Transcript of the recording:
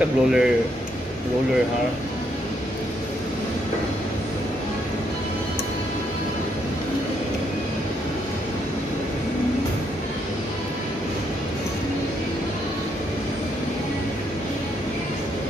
Roller ha.